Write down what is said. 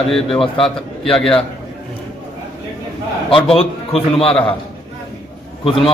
भी व्यवस्था किया गया और बहुत खुशनुमा रहा, खुशनुमा।